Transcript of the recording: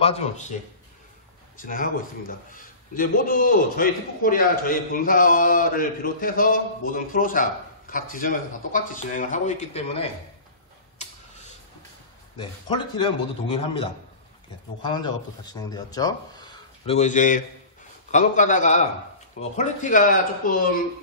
빠짐없이 진행하고 있습니다. 이제 모두 저희 티포코리아 저희 본사를 비롯해서 모든 프로 샵 각 지점에서 다 똑같이 진행을 하고 있기 때문에 네, 퀄리티는 모두 동일합니다. 네, 환원 작업도 다 진행되었죠. 그리고 이제 간혹 가다가 퀄리티가 조금